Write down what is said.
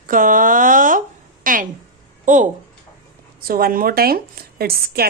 Curve and O. So one more time, it's